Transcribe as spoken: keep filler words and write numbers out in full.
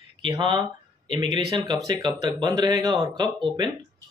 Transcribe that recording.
कि हाँ, इमिग्रेशन कब से कब तक बंद रहेगा और कब ओपन।